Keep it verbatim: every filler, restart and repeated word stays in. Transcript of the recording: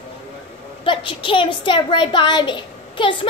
But you came and stepped right by me. 'Cause